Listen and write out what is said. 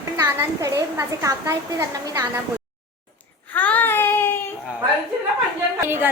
नानांकडे, माझे काका आहेत ते, त्यांना मी नाना बोल. हाय.